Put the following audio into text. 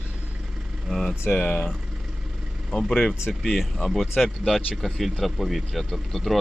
Це обрив цепі або цепь датчика фільтра повітря. Тобто дрот.